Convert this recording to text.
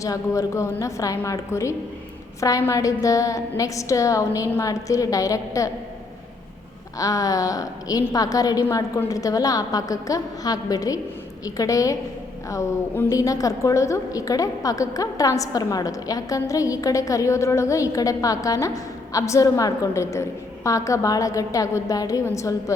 ಆಗುವರೆಗೂ ಅವನ್ನ ಫ್ರೈ ಮಾಡ್ಕೊರಿ. ಫ್ರೈ ಮಾಡಿದ್ದ ನೆಕ್ಸ್ಟ್ ಅವನ್ನೇನು ಮಾಡ್ತೀರಿ, ಡೈರೆಕ್ಟ್ ಏನು ಪಾಕ ರೆಡಿ ಮಾಡ್ಕೊಂಡಿರ್ತೇವಲ್ಲ ಆ ಪಾಕಕ್ಕೆ ಹಾಕಿಬಿಡ್ರಿ. ಈ ಕಡೆ ಉಂಡಿನ ಕರ್ಕೊಳ್ಳೋದು, ಈ ಕಡೆ ಪಾಕಕ್ಕೆ ಟ್ರಾನ್ಸ್ಫರ್ ಮಾಡೋದು. ಯಾಕಂದ್ರೆ ಈ ಕಡೆ ಕರಿಯೋದ್ರೊಳಗೆ ಈ ಕಡೆ ಪಾಕನ ಅಬ್ಸರ್ವ್ ಮಾಡ್ಕೊಂಡಿರ್ತೇವೆ ರೀ. ಪಾಕ ಭಾಳ ಗಟ್ಟಿ ಆಗೋದು ಬ್ಯಾಡ್ರಿ, ಒಂದು ಸ್ವಲ್ಪ.